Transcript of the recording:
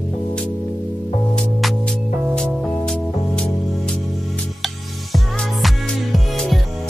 (no speech)